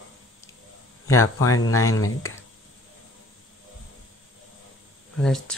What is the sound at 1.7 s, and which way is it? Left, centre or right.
Speech, left.